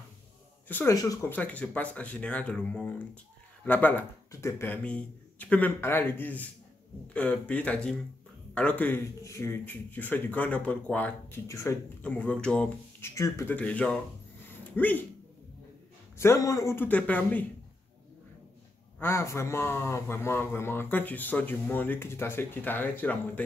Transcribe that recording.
Ce sont des choses comme ça qui se passent en général dans le monde. Là-bas, là, tout est permis. Tu peux même aller à l'église, payer ta dîme, alors que tu fais du grand n'importe quoi, tu fais un mauvais job, tu tues peut-être les gens. Oui, c'est un monde où tout est permis. Ah, vraiment, vraiment, vraiment. Quand tu sors du monde et que tu t'arrêtes sur la montagne,